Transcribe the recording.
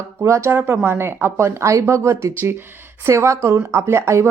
कुळाचाराप्रमाणे आपण आई भगवतीची सेवा करून आपल्या आई.